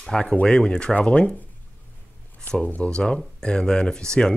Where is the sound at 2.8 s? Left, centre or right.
Centre.